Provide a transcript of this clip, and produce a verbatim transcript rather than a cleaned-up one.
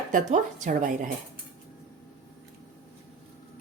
તત્વ જળવાઈ રહે.